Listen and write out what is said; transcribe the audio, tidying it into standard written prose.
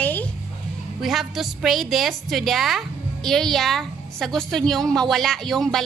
We have to spray this to the area sa gusto nyong mawala yung